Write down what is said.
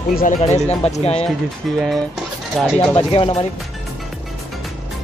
Police वाले खड़े हैं, इसलिए हम बच के आए हैं। की जिप्सी है गाड़ी हम बच गए, वरना हमारी।